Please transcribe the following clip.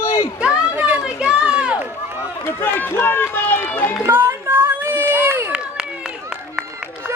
Go, Molly, go! You break 20, Molly! Break Come on, Molly!